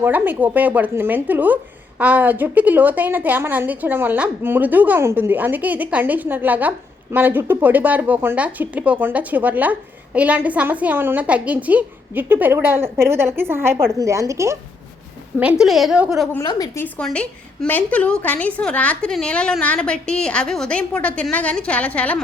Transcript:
కూడా మీకు ఉపయోగపడుతుంది. మెంతులు జుట్టుకి లోతైన తేమను అందించడం వలన మృదువుగా ఉంటుంది. అందుకే ఇది కండిషనర్ లాగా మన జుట్టు పొడిబారిపోకుండా, చిట్లిపోకుండా, చివర్ల ఇలాంటి సమస్య ఏమైనా ఉన్నా తగ్గించి జుట్టు పెరుగుదలకి సహాయపడుతుంది. అందుకే మెంతులు ఏదో ఒక రూపంలో మీరు తీసుకోండి. మెంతులు కనీసం రాత్రి నీళ్ళలో నానబెట్టి అవి ఉదయం పూట తిన్నా కానీ చాలా చాలా.